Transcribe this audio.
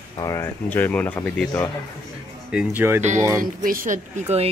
Alright, enjoy muna kami dito. Enjoy the warmth. And we should be going.